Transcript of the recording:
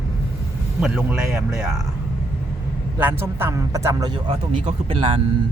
เหมือนโรงแรมเลยอ่ะ ร้านส้มตำประจำเราอยู่อ๋อตรงนี้ก็คือเป็นร้าน